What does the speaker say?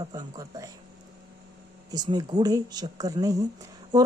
काम करता है। इसमें गुड़ है, शक्कर नहीं। और।